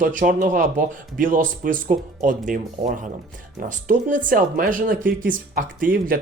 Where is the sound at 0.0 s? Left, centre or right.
Right.